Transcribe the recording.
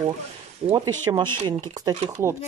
От іще машинки, кстати, хлопці.